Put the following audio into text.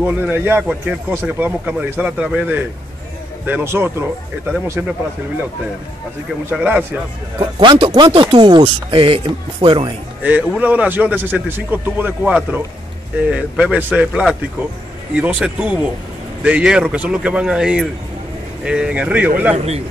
Órdenes allá, cualquier cosa que podamos canalizar a través de nosotros, estaremos siempre para servirle a ustedes. Así que muchas gracias. ¿Cuántos tubos fueron ahí? Hubo una donación de 65 tubos de 4 PVC plástico y 12 tubos de hierro, que son los que van a ir en el río, ¿verdad?